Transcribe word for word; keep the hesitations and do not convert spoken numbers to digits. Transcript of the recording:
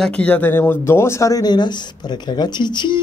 Aquí ya tenemos dos areneras para que haga chichi.